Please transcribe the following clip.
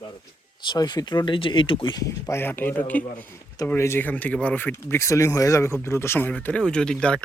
6 fit road, এই যে এইটুকুই পায়ে হাঁটা এইটুকুই। তারপরে এই যে এখান থেকে 12 ফিট ব্রিক সোলিং হয়ে যাবে খুব দ্রুত সময়ের ভিতরে। ওই যে ওই দিক দিয়ে।